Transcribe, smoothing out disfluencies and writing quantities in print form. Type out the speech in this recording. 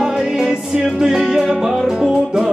И седые барбуда.